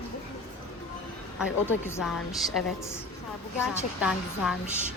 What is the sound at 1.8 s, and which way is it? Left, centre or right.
Speech, centre.